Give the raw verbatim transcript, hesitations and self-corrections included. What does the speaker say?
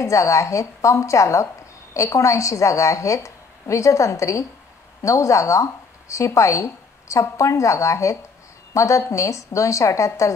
जागा आहेत. पंपचालक एकोणऐंशी जागा आहेत. वीजतंत्री नऊ जागा, शिपाई छप्पन जागा आहेत. मदतनीस दोनशे अठ्याहत्तर.